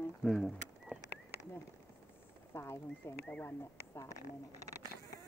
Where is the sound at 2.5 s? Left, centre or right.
Left.